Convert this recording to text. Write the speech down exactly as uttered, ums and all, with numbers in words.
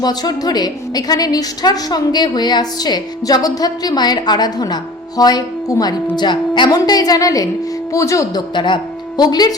বছর ধরে এখানে নিষ্ঠার সঙ্গে হয়ে আসছে জগদ্ধাত্রী মায়ের আরাধনা, হয় কুমারী পূজা, এমনটাই জানালেন পুজো উদ্যোক্তারা। হুগলির।